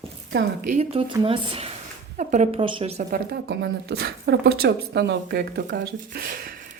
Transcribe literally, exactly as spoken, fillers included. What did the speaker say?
Так, і тут у нас, я перепрошую за бардак, у мене тут робоча обстановка, як то кажуть.